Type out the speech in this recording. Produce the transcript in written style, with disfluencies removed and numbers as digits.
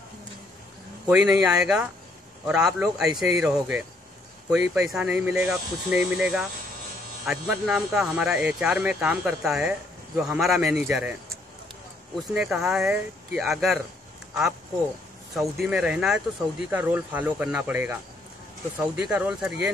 कोई नहीं आएगा और आप लोग ऐसे ही रहोगे, कोई पैसा नहीं मिलेगा, कुछ नहीं मिलेगा। अजमत नाम का हमारा HR में काम करता है, जो हमारा मैनेजर है, उसने कहा है कि अगर आपको सऊदी में रहना है तो सऊदी का रोल फॉलो करना पड़ेगा। तो सऊदी का रोल सर ये।